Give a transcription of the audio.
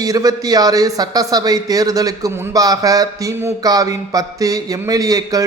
26 சட்டசபை தேர்தலுக்கு முன்பாக திமுகவின் 10 எம்எல்ஏக்கள்.